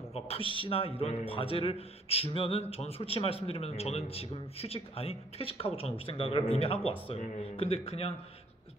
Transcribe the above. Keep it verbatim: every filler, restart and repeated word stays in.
뭔가 푸시나 이런 음. 과제를 주면은 전 솔직히 말씀드리면 음. 저는 지금 휴직 아니 퇴직하고 저는 올 생각을 음. 이미 하고 왔어요. 음. 근데 그냥.